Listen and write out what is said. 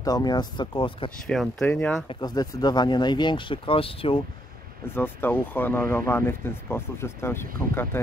Natomiast Sokołowska Świątynia, jako zdecydowanie największy kościół, został uhonorowany w ten sposób, że stał się